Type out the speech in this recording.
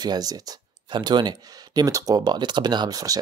فيها الزيت، فهمتوني؟ اللي متقوبه اللي تقبناها بالفرشيطه.